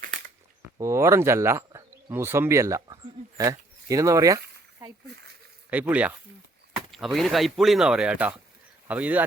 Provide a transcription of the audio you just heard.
ഓറഞ്ചല്ല, മുസമ്പി അല്ല, ഇതിനെന്താ പറയാ? കൈപ്പുളിയാ. അപ്പോൾ ഇതിന് കൈപ്പുളി എന്നാ പറയാ കേട്ടോ. അപ്പോൾ ഇത്.